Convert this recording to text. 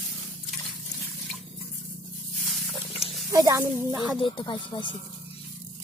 এই যে আমি আগে তো পাইছি পাইছি।